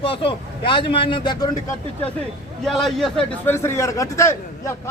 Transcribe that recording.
కోసం యాజమాన్యం దగ్గరుండి కట్టించేసి ఇలా ఈఎస్ఐ డిస్పెన్సరీ ఇక్కడ కట్టితే.